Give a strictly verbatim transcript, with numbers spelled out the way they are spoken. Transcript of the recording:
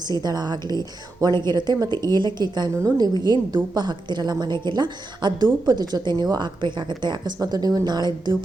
ದಳ ಆಗಲಿ ಒಣಗಿರುತ್ತೆ. ಮತ್ತು ಏಲಕ್ಕಿ ಕಾಯಿನೂ ನೀವು ಏನು ಧೂಪ ಹಾಕ್ತಿರಲ್ಲ ಮನೆಗೆಲ್ಲ, ಆ ಧೂಪದ ಜೊತೆ ನೀವು ಹಾಕಬೇಕಾಗತ್ತೆ. ಅಕಸ್ಮಾತ್ ನೀವು ನಾಳೆ ಧೂಪ.